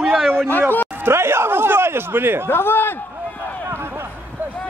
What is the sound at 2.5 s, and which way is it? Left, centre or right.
Speech, left.